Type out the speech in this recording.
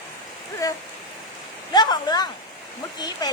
คือเรื่องของเรื่องเมื่อกี้ไป